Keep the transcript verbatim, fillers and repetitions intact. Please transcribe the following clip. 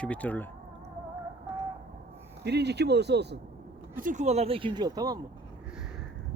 Bir türlü. Birinci kim olursa olsun. Bütün kupalarda ikinci ol, tamam mı?